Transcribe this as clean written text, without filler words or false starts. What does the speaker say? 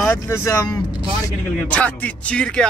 बादल से हम फाड़ के निकल गए बादलों को। छाती चीर के।